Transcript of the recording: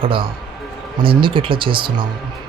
ఇక్కడ మనం ఎందుకు ఇట్లా చేస్తున్నాము?